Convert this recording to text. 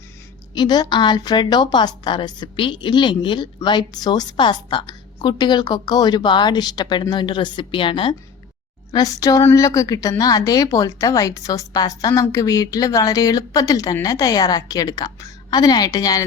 ഇത് Alfredo pasta recipe, ഇല്ലെങ്കിൽ white sauce pasta. കുട്ടികൾക്കൊക്കെ ഒരുപാട് ഇഷ്ടപ്പെടുന്ന ഒരു റെസിപ്പിയാണ്. റെസ്റ്റോറൻറ്റിലൊക്കെ കിട്ടുന്ന അതേപോലത്തെ white sauce pasta നമുക്ക് വീട്ടിൽ വളരെ എളുപ്പത്തിൽ തന്നെ തയ്യാറാക്കിയെടുക്കാം. അതിനായിട്ട് ഞാൻ